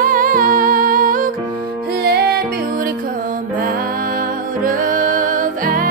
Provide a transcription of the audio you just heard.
Let beauty come out of.